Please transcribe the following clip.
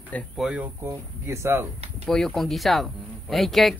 Es pollo con guisado. Pollo con guisado. ¿Y qué?